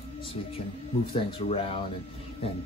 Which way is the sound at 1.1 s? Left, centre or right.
Centre.